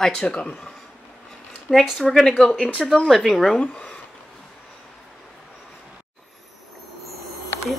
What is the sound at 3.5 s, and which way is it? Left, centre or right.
Speech, centre.